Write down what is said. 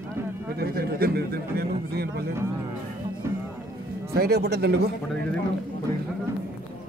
Side එක පොඩ්ඩක් දෙන්නකෝ. පොඩ්ඩක් ඉඩ දෙන්න. පොඩ්ඩක් ඉඩ දෙන්න.